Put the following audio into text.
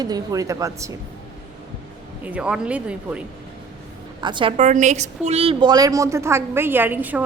2 ভরিতে পাচ্ছি, এই যে অনলি 2 ভরি। আচ্ছা, এরপর নেক্সট ফুল বলের মধ্যে থাকবে, ইয়ারিং সহ।